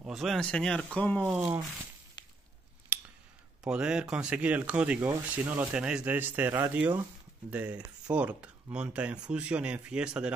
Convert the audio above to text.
Os voy a enseñar cómo poder conseguir el código si no lo tenéis de este radio de Ford Mountain Fusion en Fiesta del